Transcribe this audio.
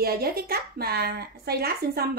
Với cái cách mà xay lá xương sâm.